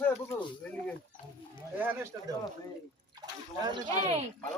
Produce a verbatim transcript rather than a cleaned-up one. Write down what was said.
এই।